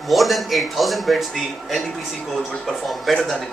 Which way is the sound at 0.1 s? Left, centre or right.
Centre.